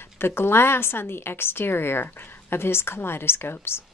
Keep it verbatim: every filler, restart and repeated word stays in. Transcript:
The glass on the exterior of his kaleidoscopes.